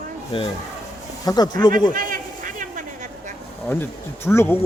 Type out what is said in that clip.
예. 잠깐 둘러보고. 가야지 촬영만 해가지고. 아니, 둘러보고.